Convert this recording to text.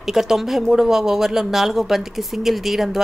ఇక 93వ ఓవర్లో 4వ బంతికి సింగిల్ తీయడం ద్వారా.